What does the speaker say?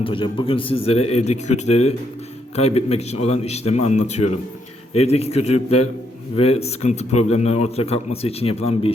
Hoca. Bugün sizlere evdeki kötüleri kaybetmek için olan işlemi anlatıyorum. Evdeki kötülükler ve sıkıntı problemlerin ortaya kalkması için yapılan bir